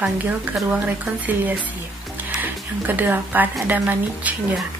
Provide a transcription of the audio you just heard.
Panggil ke ruang rekonsiliasi. Yang kedelapan ada money changer.